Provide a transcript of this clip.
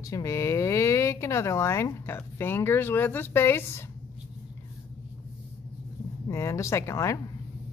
To make another line, got fingers with the space, and a second line.